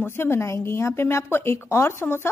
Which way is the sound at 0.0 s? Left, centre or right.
Left.